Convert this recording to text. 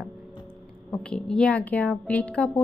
Okay, ये आ गया pleat का।